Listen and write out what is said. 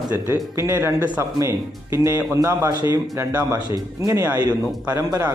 Subject, പിന്നെ 2 sub main, പിന്നെ ഒന്നാം ഭാഷയും രണ്ടാം ഭാഷയും. ഇങ്ങനെയായിരുന്നു.